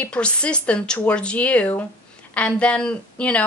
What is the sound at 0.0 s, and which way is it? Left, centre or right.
A woman's voice, centre.